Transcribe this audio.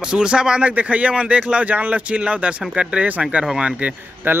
सुरसा बांधा के देखइया मन देख लव, जान लव, चिन्ह लव, दर्शन कर रहे शंकर भगवान के। त।